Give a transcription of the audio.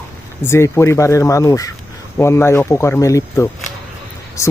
যে পরিবারের মানুষ অন্যায় অপকর্মে লিপ্ত।